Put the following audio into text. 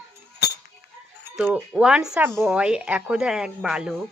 তো once a বয়, একদা এক বালক।